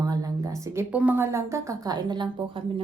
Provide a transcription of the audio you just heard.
Mga langga. Sige po mga langga, kakain na lang po kami ng